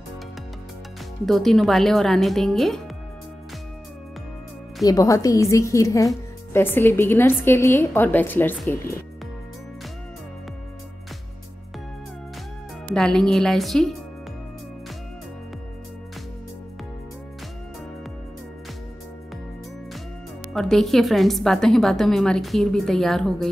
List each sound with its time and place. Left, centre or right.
1.2 s a woman's voice: centre
4.8 s a woman's voice: centre
12.9 s a woman's voice: centre
20.5 s a woman's voice: centre